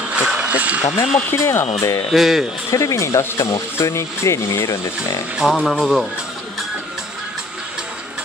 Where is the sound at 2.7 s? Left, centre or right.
Left.